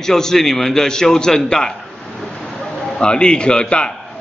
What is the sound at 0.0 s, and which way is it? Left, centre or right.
A man's voice, centre.